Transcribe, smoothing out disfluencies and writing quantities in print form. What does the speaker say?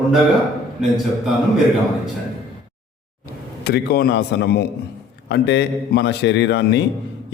ఉండగా నేను చెప్తాను, మీరు గమనించండి. త్రికోణాసనము అంటే మన శరీరాన్ని